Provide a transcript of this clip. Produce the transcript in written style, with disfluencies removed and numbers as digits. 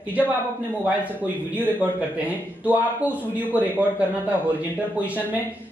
कि जब आप अपने मोबाइल से कोई वीडियो रिकॉर्ड करते हैं तो आपको उस वीडियो को रिकॉर्ड करना था हॉरिजॉन्टल पोजीशन में।